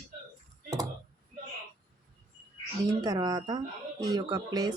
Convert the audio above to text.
దీని తర్వాత ఈ యొక్క ప్లేస్.